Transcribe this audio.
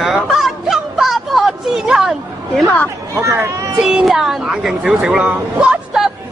八公八婆賤人，點啊？ OK，賤人。冷靜少少啦。 What the